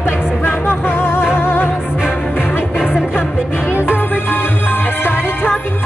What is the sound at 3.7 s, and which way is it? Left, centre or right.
Music, left.